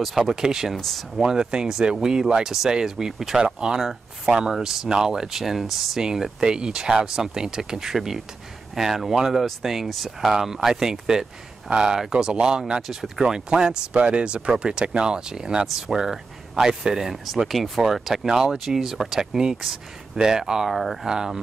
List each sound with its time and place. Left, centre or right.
0.0 s speech: centre
0.7 s speech: centre
1.2 s speech: centre
6.4 s speech: centre
20.7 s speech: centre
21.1 s speech: centre